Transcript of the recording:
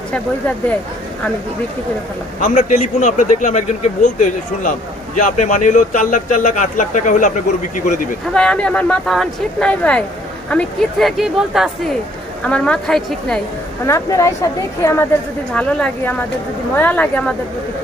বইজা দেয়, আমি বিক্রি করে ফেলাম। আমরা টেলিফোনে আপনি দেখলাম একজনকে বলতে শুনলাম যে আপনি মানে হলো 4 লাখ 4 লাখ 8 লাখ টাকা হলে আপনি গরু বিক্রি করে দিবেন। হ্যাঁ ভাই, আমি আমার মাথা ঠিক নাই ভাই, আমি কি থেকে কি বলতাছি আমার মাথায় ঠিক নাই। মানে আপনার আইসা দেখে আমাদের যদি ভালো লাগে, আমাদের যদি ময়া লাগে আমাদের প্রতি।